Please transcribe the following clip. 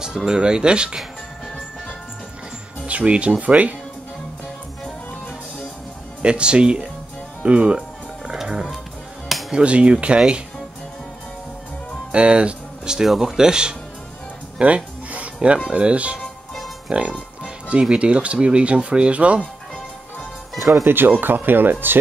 It's the Blu-ray disc. It's region free. It's a, I think it was a UK steelbook, this. Okay, yep, it is. Okay, DVD looks to be region free as well. It's got a digital copy on it too.